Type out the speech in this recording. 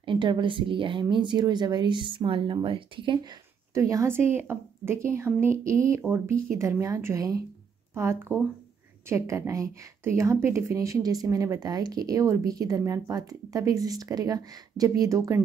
Interval से लिया है, mean 0 is a very small number, ठीक है। तो यहाँ से अब देखें, हमने ए और बी के दरमियान जो है पाथ को चेक करना है। तो यहाँ पे डेफिनेशन जैसे मैंने बताया कि ए और बी के दरमियान पाथ तब एग्जिस्ट करेगा जब ये दो।